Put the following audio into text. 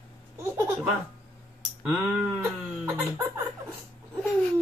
Ito pa.